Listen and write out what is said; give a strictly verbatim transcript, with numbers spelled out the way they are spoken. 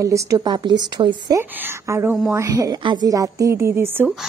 লিষ্টটো published হৈছে আৰু মই আজি ৰাতি দি দিছোঁ।